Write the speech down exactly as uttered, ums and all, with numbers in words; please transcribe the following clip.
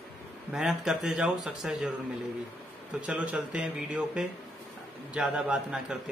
मेहनत करते जाओ, सक्सेस जरूर मिलेगी। तो चलो चलते हैं वीडियो पे, ज़्यादा बात ना करते।